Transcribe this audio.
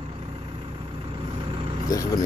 תכף אני.